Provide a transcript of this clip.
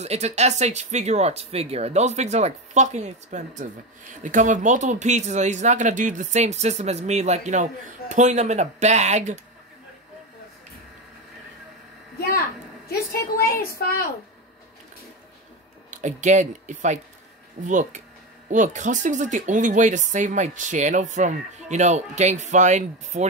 It's an S.H Figuarts figure, and those figures are like fucking expensive. They come with multiple pieces, and he's not gonna do the same system as me, like, you know, putting them in a bag. Yeah, just take away his phone. Again, if I look, cussing's like the only way to save my channel from, you know, getting fined 40.